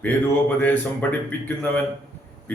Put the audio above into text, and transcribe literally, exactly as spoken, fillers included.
വേദോപദേശം പഠിപ്പിക്കുന്നവൻ.